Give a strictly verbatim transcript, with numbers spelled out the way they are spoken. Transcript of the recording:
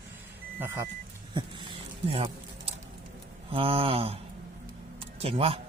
นะครับ นี่ครับ อ่า เจ๋งวะ